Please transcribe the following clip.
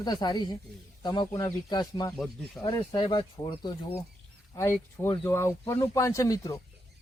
સારી છે તમાકુના વિકાસમાં? બધી સારી. અરે સાહેબ, આ છોડ તો જુઓ, આ એક છોડ જો, આ ઉપરનું પાન છે મિત્રો.